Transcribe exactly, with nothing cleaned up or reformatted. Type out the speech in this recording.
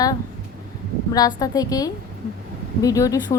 রাস্তা থেকেই ভিডিওটি শুরু।